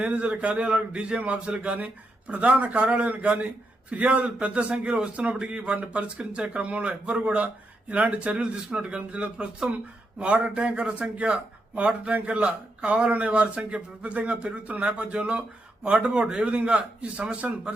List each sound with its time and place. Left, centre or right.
0.0 s a man's voice: right